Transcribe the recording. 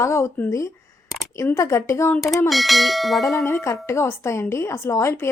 అవుతుంది. ఇంత గట్టిగా ఉంటేనే మనకి వడలు అనేవి కరెక్ట్గా వస్తాయండి. అసలు ఆయిల్.